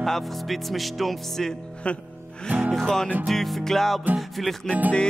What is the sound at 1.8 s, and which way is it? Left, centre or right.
Speech, left.